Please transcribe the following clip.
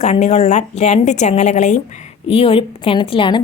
കണ്ണികളുള്ള രണ്ട് ചങ്ങലകളെയും ഈ ഒരു കിണറ്റിലാണ്.